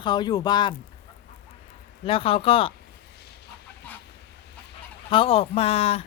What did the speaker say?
เขาอยู่บ้าน แล้วเขาก็ เขาออกมา